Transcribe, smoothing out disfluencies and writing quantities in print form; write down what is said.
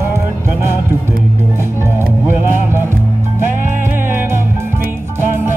But not too big around. Well, I'm a man of means by.